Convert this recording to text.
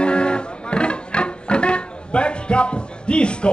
Back Cup Disco.